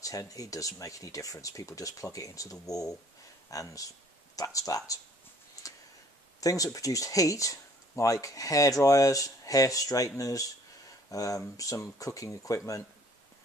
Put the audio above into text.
10, it doesn't make any difference. People just plug it into the wall and that's that. Things that produced heat, like hair dryers, hair straighteners, some cooking equipment.